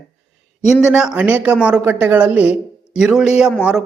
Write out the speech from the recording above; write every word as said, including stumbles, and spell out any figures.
ಇಂದಿನ ಅನೇಕ ಮಾರುಕಟ್ಟೆಗಳಲ್ಲಿ ಈರುಳ್ಳಿಯ ಮಾರು.